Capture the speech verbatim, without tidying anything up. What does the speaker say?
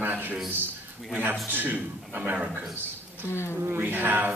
Matter is we have two Americas. We have.